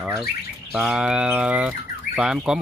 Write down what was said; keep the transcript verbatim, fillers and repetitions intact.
Đấy. Và và em có.